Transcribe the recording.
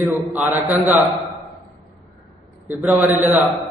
మీరు ఆ రకంగా ఫిబ్రవరి లేదా